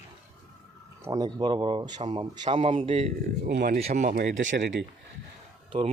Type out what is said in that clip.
অনেক বড় বড় সাম্মাম, সাম্মাম দি উমানি সাম্মাম এই দেশের এটি। তোর।